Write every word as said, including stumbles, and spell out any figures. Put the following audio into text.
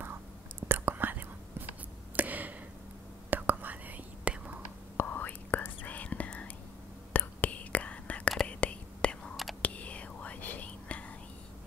どこまでもどこまで行っても追い越せない。時が流れていっても消えはしない。